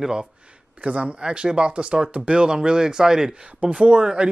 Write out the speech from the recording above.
It off because I'm actually about to start the build. I'm really excited. But before I do